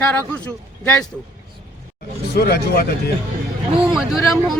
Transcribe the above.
રાખું છું. જય સ્તુ. શું રજૂઆત હતી? હું મધુરમ હોમ.